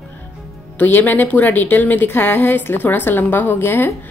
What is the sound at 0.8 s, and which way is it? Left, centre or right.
A woman's voice, left.